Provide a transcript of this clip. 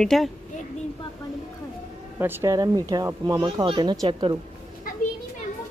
मीठा है? एक दिन पापा ने भी खाया। अर्श कह रहा है मीठा है, आप मामा खा के ना चेक करो। अभी नहीं, मैं।